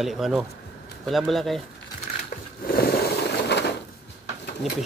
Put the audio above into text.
Balik mano. Bula-bula kayo. Nipis.